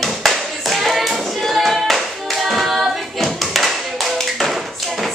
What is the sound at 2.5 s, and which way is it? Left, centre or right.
Hands, centre.